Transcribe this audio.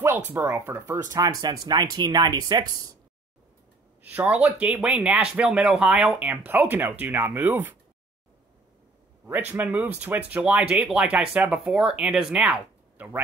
Wilkesboro for the first time since 1996. Charlotte, Gateway, Nashville, Mid-Ohio, and Pocono do not move. Richmond moves to its July date, like I said before, and is now the